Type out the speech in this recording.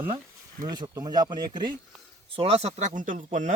मिळू शकतो. म्हणजे आपण एकरी 16-17 क्विंटल उत्पन्न.